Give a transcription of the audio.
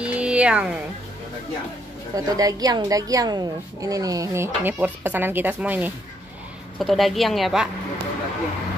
Soto daging, daging. Ini nih, pesanan kita semua ini. Soto daging ya, Pak.